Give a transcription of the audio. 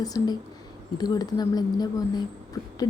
രസമുണ്ട്. ഇത് കൊടുത്ത് നമ്മൾ എന്തിനാ പോകുന്നത്? പുട്ട്.